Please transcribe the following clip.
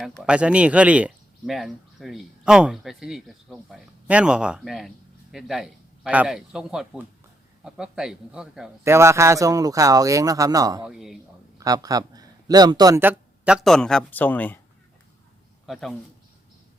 ยังก่อน ไปรษณีย์เคอรี่ แม่นเคอรี่ เอ้า ไปรษณีย์ก็ส่งไป แม่นบ่พ่อ แม่นเฮ็ดได้ไป ครับ ได้ส่งฮอดปุ่นเอาปักไต่พุ่นเขาก็จะ แต่ว่าค่าส่งลูกค้าออกเองเนาะครับเนาะ ออกเองออกเอง ครับครับเริ่มต้นจักต้นครับส่งนี่ ก็ต้อง